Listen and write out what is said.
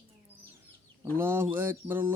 আল্লাহু আকবার।